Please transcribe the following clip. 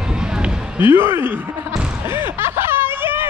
Yui!